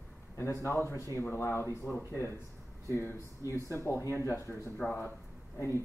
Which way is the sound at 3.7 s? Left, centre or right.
Left.